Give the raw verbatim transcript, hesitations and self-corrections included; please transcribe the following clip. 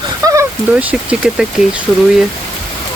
Дощик тільки такий шурує.